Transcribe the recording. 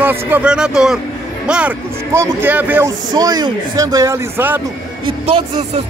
Nosso governador. Marcos, como que é ver o sonho sendo realizado e todas essas